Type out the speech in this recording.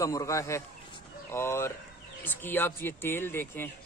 का मुर्गा है और इसकी आप ये टेल देखें।